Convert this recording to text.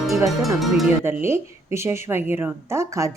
ಇವತ್ತು ನಮ್ಮ ವಿಡಿಯೋದಲ್ಲಿ ವಿಶೇಷವಾಗಿರುವಂಥ ಖಾದ್ಯ.